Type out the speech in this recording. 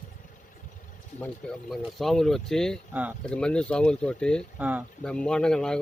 మన స్వాములు వచ్చి 10 మంది స్వాములతోటి బ్రహ్మాండంగా.